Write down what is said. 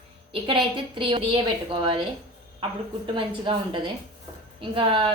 ఇక్కడైతే 3 పెట్టుకోవాలి, అప్పుడు కుట్టు మంచిగా ఉంటుంది. ఇంకా.